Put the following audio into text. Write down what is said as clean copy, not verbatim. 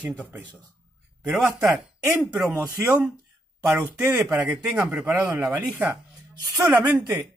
Pesos. Pero va a estar en promoción para ustedes, para que tengan preparado en la valija, solamente.